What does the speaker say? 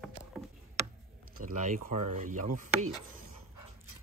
再来一块羊肺子。